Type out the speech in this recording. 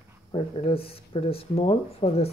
But it is pretty small for this.